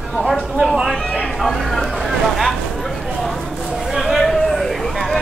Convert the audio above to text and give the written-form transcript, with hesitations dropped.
Go hard at the middle, Mike.